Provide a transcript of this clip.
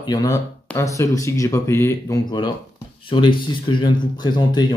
Il y en a un seul aussi que j'ai pas payé. Donc voilà. Sur les 6 que je viens de vous présenter, il y